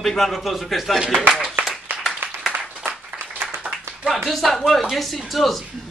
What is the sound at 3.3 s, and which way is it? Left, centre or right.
Clapping, right.